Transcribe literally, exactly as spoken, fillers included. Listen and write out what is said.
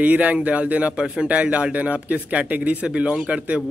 Rank डाल देना, percentile डाल देना, आप किस कैटेगरी से बिलोंग करते हैं।